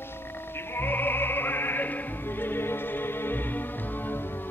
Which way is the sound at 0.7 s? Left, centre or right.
Left.